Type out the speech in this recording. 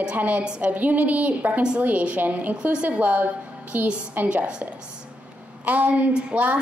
The tenets of unity, reconciliation, inclusive love, peace, and justice. And last